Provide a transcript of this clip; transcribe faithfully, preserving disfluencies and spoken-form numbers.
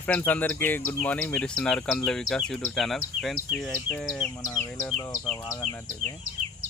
Friends, అందరికీ good morning. మీరు ఇస్తున్నారు కందుల వికాస్ YouTube channel. Friends, ఇది అయితే మన వేలూరులో ఒక వాగు అన్నట్టు ఇది.